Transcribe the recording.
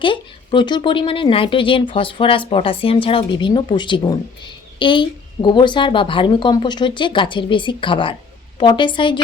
প্রচুর পরিমাণে nitrogen, phosphorus, potassium ছাড়াও বিভিন্ন পুষ্টিগুণ। এই গোবর সার বা ভার্মি কম্পোস্ট হচ্ছে গাছের বেসিক খাবার। পটের সাইজ।